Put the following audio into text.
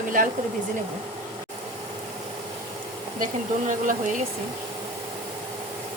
আমি লাল করে ভেজে নেব। দেখেন ডোনারগুলো হয়ে গেছে।